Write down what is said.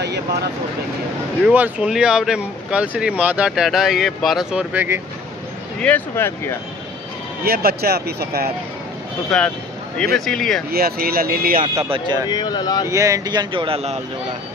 ये 1200 रुपये की है। व्यूअर सुन लिया आपने, कलसरी मादा टैडा है, ये 1200 रुपये की। ये सफ़ेद क्या? ये बच्चा है अभी सफ़ेद। सफ़ेद, ये भी असीली है? ये असील है, लीली आँख का बच्चा है। ये वाला लाल? ये इंडियन जोड़ा, लाल जोड़ा।